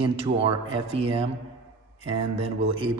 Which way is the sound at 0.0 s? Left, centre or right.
Centre.